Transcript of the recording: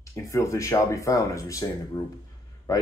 In filth it shall be found, as we say in the group, right?